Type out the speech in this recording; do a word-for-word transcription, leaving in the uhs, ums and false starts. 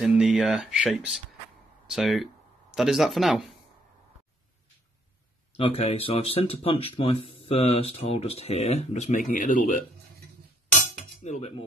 In the uh, shapes. So that is that for now. Okay, so I've centre punched my first hole just here. I'm just making it a little bit, a little bit more.